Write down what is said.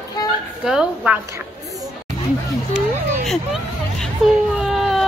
Go Wildcats! Whoa.